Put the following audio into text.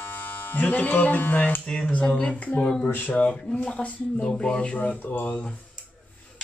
Due to Dali lang. COVID-19, no Saglit lang. Barbershop, Ang lakas ng no barber vibration. at all.